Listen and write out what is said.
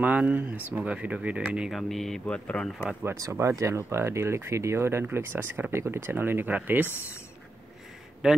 Semoga video-video ini kami buat bermanfaat buat sobat. Jangan lupa di like video dan klik subscribe, ikuti channel ini gratis. Dan